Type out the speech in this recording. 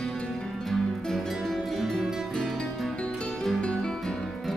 (no speech)